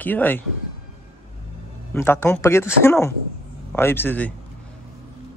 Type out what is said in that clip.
Aqui, velho. Não tá tão preto assim, não. Olha aí pra vocês verem.